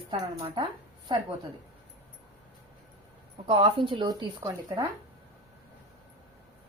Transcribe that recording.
ఇస్తానమాట, సరిపోతుంది. ఒక half inch లోతు తీసుకోండి ఇక్కడ.